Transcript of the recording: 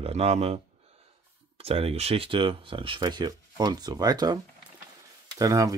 Name, seine Geschichte, seine Schwäche und so weiter. Dann haben wir